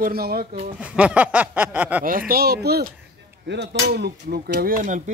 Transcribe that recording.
Cuernavaca, va. Allá estaba, pues. Era todo lo que había en el piso.